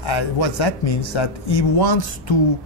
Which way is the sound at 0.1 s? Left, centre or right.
Left.